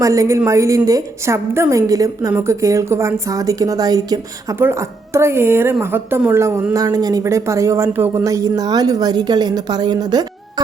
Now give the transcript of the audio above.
അല്ലെങ്കിൽ മയിലിന്റെ ശബ്ദമെങ്കിലും നമുക്ക് കേൾക്കുവാൻ സാധിക്കുന്നതായിരിക്കും. അപ്പോൾ അത്രയേറെ മഹത്വമുള്ള ഒന്നാണ് ഞാൻ ഇവിടെ പറയുവാൻ പോകുന്ന ഈ 4 വരികൾ എന്ന് പറയുന്നത്.